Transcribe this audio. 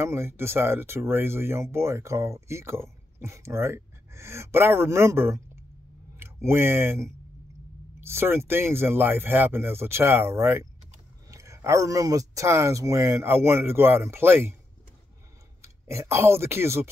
Family decided to raise a young boy called Ekoh, right? But I remember when certain things in life happened as a child, right? I remember times when I wanted to go out and play, and all the kids were